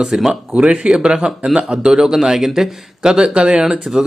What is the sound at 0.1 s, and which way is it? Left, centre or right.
Speech, centre.